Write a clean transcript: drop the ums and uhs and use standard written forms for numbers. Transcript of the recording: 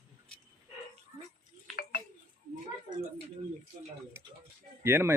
ಏನಮ್ಮ?